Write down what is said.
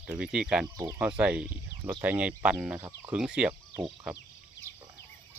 โดยวิธีการปลูกเขาใส่รถไถใหญ่ปั่นนะครับขึงเสียกปลูกครับ